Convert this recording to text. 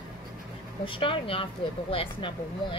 We're starting off with bless number 1.